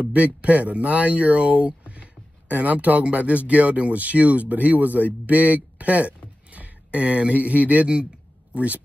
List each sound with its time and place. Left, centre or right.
0.0 s speech: right